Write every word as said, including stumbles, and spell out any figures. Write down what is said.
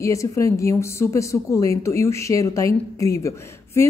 E esse franguinho super suculento e o cheiro tá incrível. Fiz